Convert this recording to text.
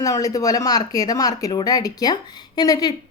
നമ്മളിതുപോലെ mark ചെയ്ത മാർക്കിലൂടെ അടിക്കുക. എന്നിട്ട്